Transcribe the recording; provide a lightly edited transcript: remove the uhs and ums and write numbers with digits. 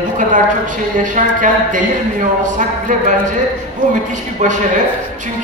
Bu kadar çok şey yaşarken delirmiyor olsak bile bence bu müthiş bir başarı. Çünkü